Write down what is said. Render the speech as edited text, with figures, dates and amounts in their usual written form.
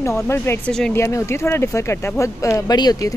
Normal bread से जो India में होती है थोड़ा डिफर करता है, बहुत बड़ी होती है।